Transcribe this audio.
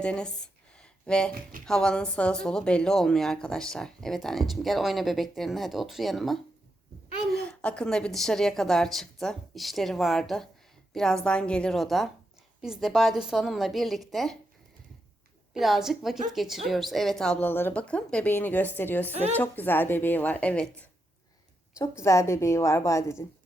Karadeniz ve havanın sağı solu belli olmuyor arkadaşlar. Evet anneciğim, gel oyna bebeklerini, hadi otur yanıma. Anne. Akın da bir dışarıya kadar çıktı. İşleri vardı. Birazdan gelir o da. Biz de Badesu Hanım'la birlikte birazcık vakit geçiriyoruz. Evet ablaları, bakın bebeğini gösteriyor size. Çok güzel bebeği var. Evet. Çok güzel bebeği var Bade'nin.